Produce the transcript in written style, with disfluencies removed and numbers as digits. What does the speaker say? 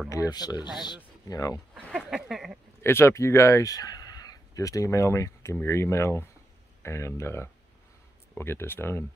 Gifts as, you know, it's up to you guys. Just email me, give me your email, and we'll get this done.